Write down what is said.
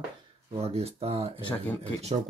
Luego aquí está el Shock.